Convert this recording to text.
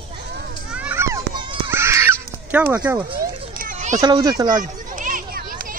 क्या हुआ, क्या हुआ? तो चलो उधर चलो आज।